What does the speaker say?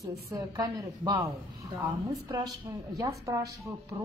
С камеры БАУ. Да. А мы спрашиваем, я спрашиваю про